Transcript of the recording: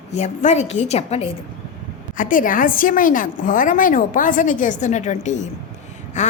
ఎవ్వరికీ చెప్పలేదు. అతి రహస్యమైన ఘోరమైన ఉపాసన చేస్తున్నటువంటి ఆ